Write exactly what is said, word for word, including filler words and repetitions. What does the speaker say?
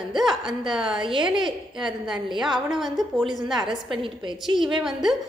வந்து அந்த ஏழை இருந்தான் இல்லையா, அவனை வந்து போலீஸ் வந்து அரெஸ்ட் பண்ணிட்டு போயிடுச்சு. இவன் வந்து.